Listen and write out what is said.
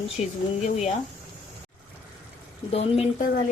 शिजवून घेऊया. 2 मिनटं झाली.